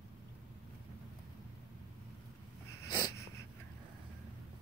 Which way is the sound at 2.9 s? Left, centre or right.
Centre.